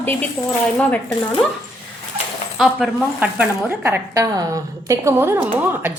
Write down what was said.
அப்படி இப்படி தோராயமாக வெட்டினாலும் அப்புறமா கட் பண்ணும்போது கரெக்டாக தைக்கும் போது நம்ம.